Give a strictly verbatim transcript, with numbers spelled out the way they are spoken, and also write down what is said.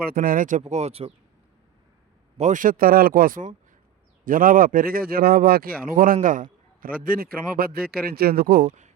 పడుతున్నాయనే చెప్పుకోవచ్చు. భవిష్యత్ తరాల కోసం జనాభా పెరిగే జనాభాకి అనుగుణంగా రద్దీని క్రమబద్ధీకరించేందుకు.